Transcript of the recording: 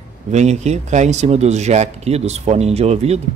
Vem aqui, cai em cima dos jack aqui, dos fones de ouvido.